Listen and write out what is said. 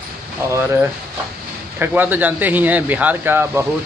और ठेकुआ तो जानते ही हैं, बिहार का बहुत।